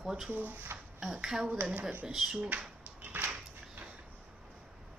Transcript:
活出开悟的那个本书。